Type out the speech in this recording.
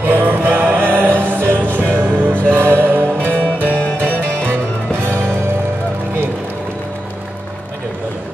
For Massachusetts. Thank you. Thank you.